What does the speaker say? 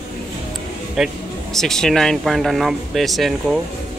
69.90 सेन्टको।